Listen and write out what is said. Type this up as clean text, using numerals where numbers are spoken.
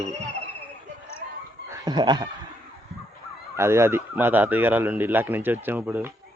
అది అది మా తాతయ్య గారు వాళ్ళు ఉండి ఇల్లు అక్కడి నుంచి వచ్చాము ఇప్పుడు.